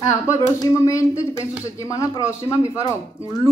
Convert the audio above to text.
Ah, poi prossimamente, penso settimana prossima, vi farò un